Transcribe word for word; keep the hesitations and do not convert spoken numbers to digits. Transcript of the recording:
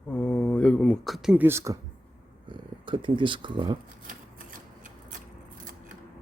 어, 여기 보면 커팅 디스크, 커팅 디스크가.